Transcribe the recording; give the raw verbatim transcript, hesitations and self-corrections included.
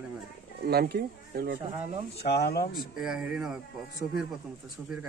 নাম কি? শাহ আলম। শাহ আলম। হেৰি নহয়, চফিৰ প্ৰথমতে চফিৰ।